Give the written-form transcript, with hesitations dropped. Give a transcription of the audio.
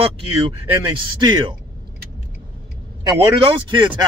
Fuck you, and they steal. And what do those kids have?